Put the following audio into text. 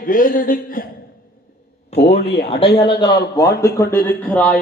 வேறெடுக்க போலி அடையாளங்களால் வாழ்ந்து கொண்டிருக்கிறாய்.